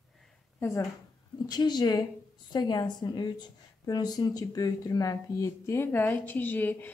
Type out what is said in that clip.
Yazarıq. 2J üstə gəlsin 3, bölünsün 2 böyükdür mənfi 7 və 2J.